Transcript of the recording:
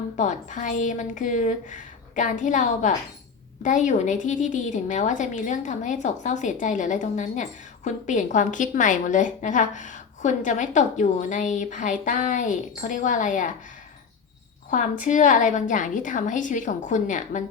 ปลอดภัยมันคือ การที่เราแบบ ได้อยู่ในที่ที่ดีถึงแม้ว่าจะมีเรื่องทำให้โศกเศร้าเสียใจหรืออะไรตรงนั้นเนี่ย คุณเปลี่ยนความคิดใหม่หมดเลยนะคะ คุณจะไม่ตกอยู่ในภายใต้เขาเรียกว่าอะไรอะ ความเชื่ออะไรบางอย่างที่ทำให้ชีวิตของคุณเนี่ยมัน